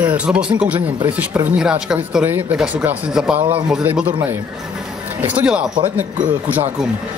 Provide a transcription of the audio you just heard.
Co to bylo s tím kouřením? Prý jsi první hráčka v historii Vegasu, která si zapálila v multitable turnaji. Jak se to dělá? Poraď kuřákům.